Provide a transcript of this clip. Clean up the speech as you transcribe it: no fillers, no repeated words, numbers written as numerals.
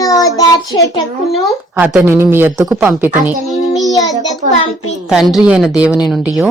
ఓదార్చుటకును అతనిని మీ యొద్దకు పంపితిని. మీ యొద్దకు పంపి తండ్రి అయిన దేవుని నుండి.